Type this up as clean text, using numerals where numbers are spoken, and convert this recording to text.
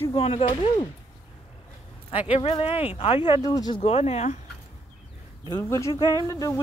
You going to go do. Like, it really ain't. All you have to do is just go in there, do what you came to do.